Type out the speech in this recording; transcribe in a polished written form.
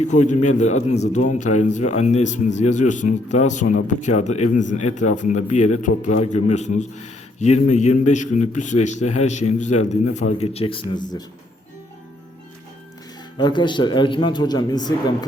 Koyduğum yerlere adınızı, doğum tarihinizi ve anne isminizi yazıyorsunuz. Daha sonra bu kağıdı evinizin etrafında bir yere toprağa gömüyorsunuz. 20-25 günlük bir süreçte her şeyin düzeldiğini fark edeceksinizdir. Arkadaşlar, Ercüment Hocam Instagram